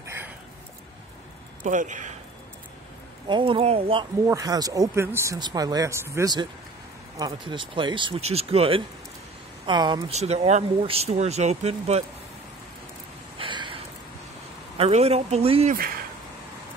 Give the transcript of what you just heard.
But all in all, a lot more has opened since my last visit to this place, which is good. So there are more stores open, but I really don't believe